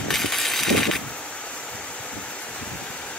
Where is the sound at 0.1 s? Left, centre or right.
Centre.